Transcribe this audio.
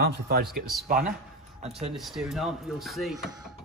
Arm. So if I just get the spanner and turn the steering arm, you'll see.